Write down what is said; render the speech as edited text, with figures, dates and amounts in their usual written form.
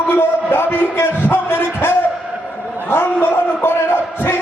দাবিকে সামনে রেখে আন্দোলন করে যাচ্ছি।